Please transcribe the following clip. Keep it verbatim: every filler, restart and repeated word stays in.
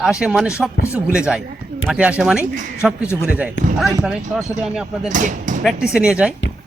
আসে মানে সব কিছু ভুলে যায়, মাঠে আসে মানে সব কিছু ভুলে যায়। আসুন তাহলে সরাসরি আমি আপনাদেরকে প্র্যাকটিসে নিয়ে যাই।